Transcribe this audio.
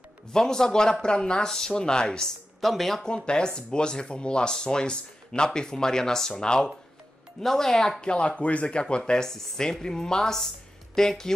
Vamos agora para nacionais. Também acontece boas reformulações na perfumaria nacional. Não é aquela coisa que acontece sempre, mas tem aqui.